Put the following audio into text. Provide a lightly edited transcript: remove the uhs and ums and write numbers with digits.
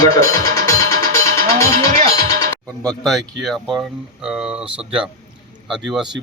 आपण बघताय की आपण सध्या आदिवासी.